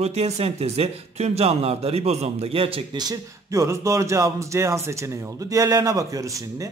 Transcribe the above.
Protein sentezi tüm canlılarda ribozomda gerçekleşir diyoruz. Doğru cevabımız Ceyhan seçeneği oldu. Diğerlerine bakıyoruz şimdi.